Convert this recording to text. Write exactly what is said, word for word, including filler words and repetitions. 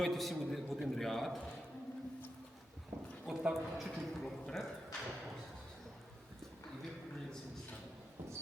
Давайте всі в один- в один ряд. От так, чуть-чуть крок вперед. І ви поміняєтеся місцями.